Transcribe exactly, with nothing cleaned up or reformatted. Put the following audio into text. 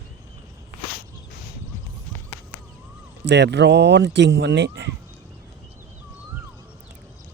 แดดร้อนจริงวันนี้